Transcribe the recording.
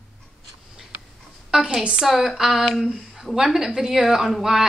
Okay, so 1 minute video on why